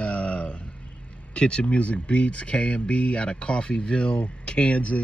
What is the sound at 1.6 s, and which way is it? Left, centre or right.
Speech, left.